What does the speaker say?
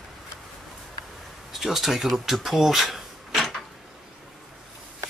Let's just take a look to port.